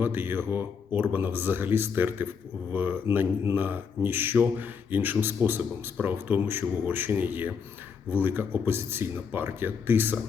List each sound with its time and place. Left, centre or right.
0.0 s speech: right